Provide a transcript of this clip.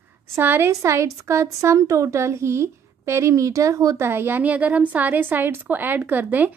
सारे साइड्स का sum total ही perimeter होता है, यानी अगर हम सारे साइड्स को ऐड कर दें।